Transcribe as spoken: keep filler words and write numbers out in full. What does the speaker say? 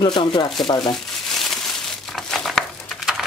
Tomato রাখতে পারবেন।